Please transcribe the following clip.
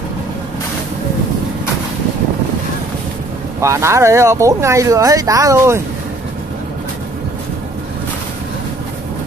Quả đá đấy 4 ngày nữa hết đá rồi.